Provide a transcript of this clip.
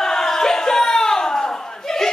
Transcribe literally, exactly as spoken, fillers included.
Kick out!